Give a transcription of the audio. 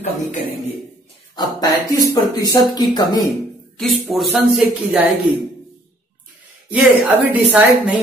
कमी करेंगे। अब 35% की कमी किस पोर्शन से की जाएगी ये अभी डिसाइड नहीं।